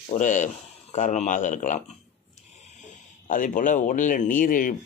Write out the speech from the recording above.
ஒரு காரணமாக இருக்கலாம். அதே போல் உடலில் நீர்.